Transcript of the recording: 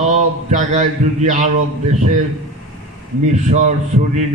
সব জায়গায় যদি আরব দেশের মিশর, সুরিন।